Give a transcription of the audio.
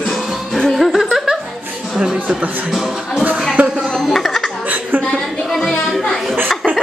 Ano sa taas? Ano ba pinagagawa mo? Nanandi ka na yata eh.